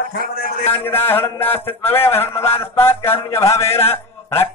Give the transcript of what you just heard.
త్వమేవ.